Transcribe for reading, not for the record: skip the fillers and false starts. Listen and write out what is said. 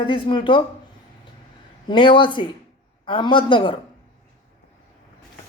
नदीस मिळतो. नेवासे, अहमदनगर.